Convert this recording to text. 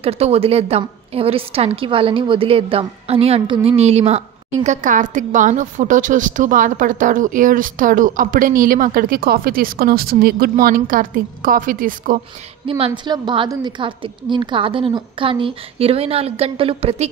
ఇక్కడితో వదిలేద్దాం, ఎవరిష్టానికి వాళ్ళని వదిలేద్దాం అని అంటుంది నీలిమ. ఇంకా కార్తిక్ భాను ఫోటో చూస్తూ బాధపడతాడు, ఏడుస్తాడు. అప్పుడే నీలిమ అక్కడికి కాఫీ తీసుకొని వస్తుంది. Good morning Karthik, coffee తీసుకో. నీ మనసులో బాధ ఉంది కార్తిక్, నేను కాదనను, కానీ 24 గంటలు ప్రతి